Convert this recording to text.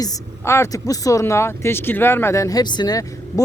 Biz artık bu soruna teşkil vermeden hepsini bu